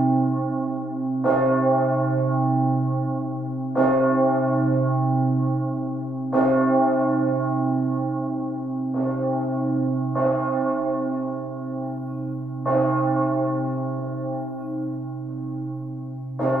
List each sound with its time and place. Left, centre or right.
0.0 s music: centre
1.5 s church bell: centre
3.7 s church bell: centre
5.1 s singing bowl: centre
6.3 s church bell: centre
7.9 s singing bowl: centre
9.0 s church bell: centre
12.6 s church bell: centre